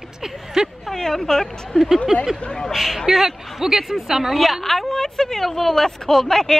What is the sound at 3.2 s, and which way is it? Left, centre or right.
Speech, centre.